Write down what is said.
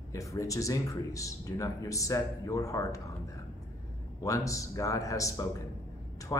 If riches increase, do not set your heart on them. Once God has spoken, twice.